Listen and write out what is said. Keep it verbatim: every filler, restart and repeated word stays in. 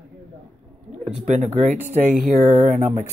It's been a great stay here, and I'm excited.